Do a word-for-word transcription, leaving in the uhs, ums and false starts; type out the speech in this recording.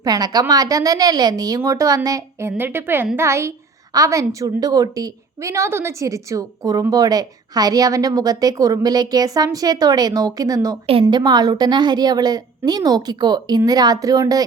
പിണക്കം മാറ്റാൻ തന്നെയല്ലേ നീ ഇങ്ങോട്ട് വന്നേ? എന്നിട്ടിപ്പോ എന്തായി? അവൻ ചുണ്ടുകൂട്ടി. വിനോദ് ഒന്ന് ചിരിച്ചു കുറുമ്പോടെ. ഹരി അവന്റെ മുഖത്തെ കുറുമ്പിലേക്ക് സംശയത്തോടെ നോക്കി നിന്നു. എന്റെ മാളൂട്ടനാ ഹരി അവള്. നീ നോക്കിക്കോ, ഇന്ന് രാത്രി കൊണ്ട്.